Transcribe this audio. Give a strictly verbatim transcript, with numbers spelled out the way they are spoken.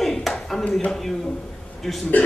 Hey, I'm gonna help you do some.